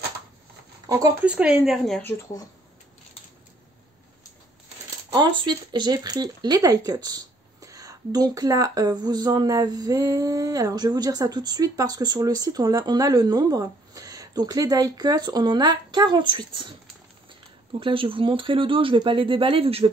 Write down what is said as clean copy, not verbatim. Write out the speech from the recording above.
Encore plus que l'année dernière, je trouve. Ensuite, j'ai pris les die cuts. Donc là, vous en avez... Alors, je vais vous dire ça tout de suite parce que sur le site, on a le nombre. Donc les die cuts, on en a 48. Donc là, je vais vous montrer le dos. Je vais pas les déballer vu que je vais